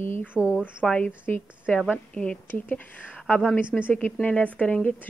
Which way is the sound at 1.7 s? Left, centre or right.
Left.